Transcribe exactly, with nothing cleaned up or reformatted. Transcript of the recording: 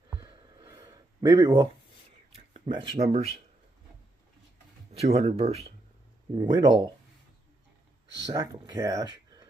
Maybe it will. Match numbers. two hundred burst. Win all. Sack of cash.